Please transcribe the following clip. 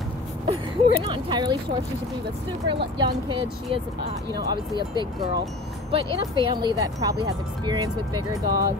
We're not entirely sure if she should be with super young kids. She is, you know, obviously a big girl, but in a family that probably has experience with bigger dogs.